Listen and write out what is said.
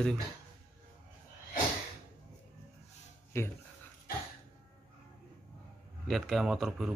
Lihat, lihat kayak motor baru.